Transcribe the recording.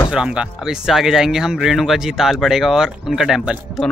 परशुराम का। अब इससे आगे जाएंगे हम, रेणुका जी ताल पड़ेगा और उनका टेम्पल, दोनों।